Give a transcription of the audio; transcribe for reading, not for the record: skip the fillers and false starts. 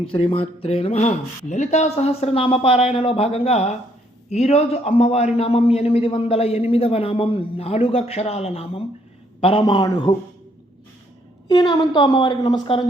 శ్రీమాత్రే నమః. లలితా సహస్రనామ పారాయణలో భాగంగా ఈరోజు అమ్మవారి నామం 808వ నామం, 4 అక్షరాల నామం పరమాణు. ఈ నామంతో అమ్మవారికి నమస్కారం.